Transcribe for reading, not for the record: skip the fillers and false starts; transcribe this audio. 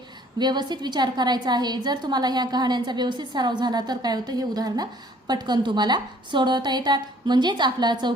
व्यवस्थित विचार करायचा आहे. जर तुम्हाला ह्या कहाण्यांचा व्यवस्थित सराव झाला तर काय होतं, हे उदाहरणं पटकन तुम्हाला सोडवता येतात. म्हणजेच आपला.